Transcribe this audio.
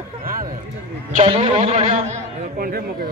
चलिए बहुत बढ़िया।